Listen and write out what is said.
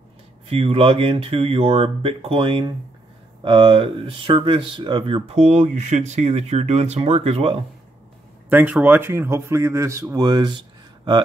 If you log into your Bitcoin service of your pool, you should see that you're doing some work as well. Thanks for watching. Hopefully this was